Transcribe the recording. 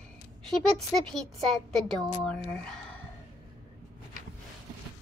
She puts the pizza at the door.